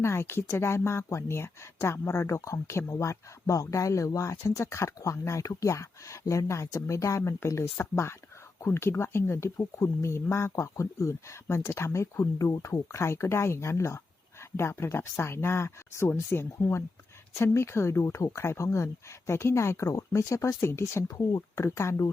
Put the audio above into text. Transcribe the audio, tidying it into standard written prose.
นายคิดจะได้มากกว่านี้จากมรดกของเขมวัฒน์บอกได้เลยว่าฉันจะขัดขวางนายทุกอย่าง แล้วนายจะไม่ได้มันไปเลยสักบาท คุณคิดว่าไอ้เงินที่พวกคุณมีมากกว่าคนอื่น มันจะทำให้คุณดูถูกใครก็ได้อย่างนั้นเหรอ ดาวประดับสายหน้าสวนเสียงห้วน ฉันไม่เคยดูถูกใครเพราะเงิน แต่ที่นายโกรธไม่ใช่เพราะสิ่งที่ฉันพูด หรือการดู